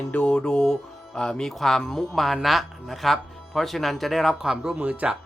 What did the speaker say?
ดูมีความมุมานะนะครับ เพราะฉะนั้นจะได้รับความร่วมมือจาก